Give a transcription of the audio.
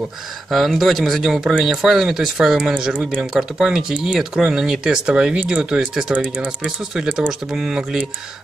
Ну, давайте мы зайдем в управление файлами, то есть файловый менеджер, выберем карту памяти и откроем на ней тестовое видео. То есть тестовое видео у нас присутствует для того, чтобы мы могли